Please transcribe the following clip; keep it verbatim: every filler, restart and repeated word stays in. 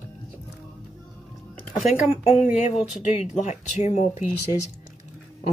I think I'm only able to do like two more pieces.